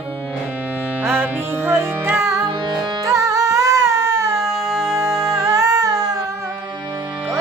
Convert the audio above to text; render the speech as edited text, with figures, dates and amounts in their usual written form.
আমি হইতাম।